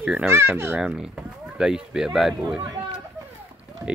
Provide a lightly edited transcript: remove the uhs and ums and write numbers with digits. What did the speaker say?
It never comes around me, because I used to be a bad boy.